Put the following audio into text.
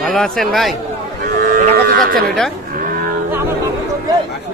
ভালো আছেন ভাই? এটা কত চাচ্ছেন? এটা?